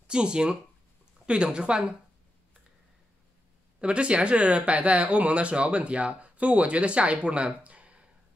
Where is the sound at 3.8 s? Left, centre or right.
Right.